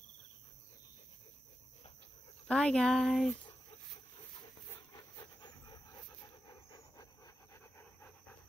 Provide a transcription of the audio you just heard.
Bye, guys.